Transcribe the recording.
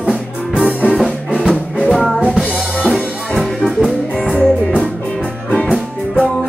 Quiet through the city. Gonna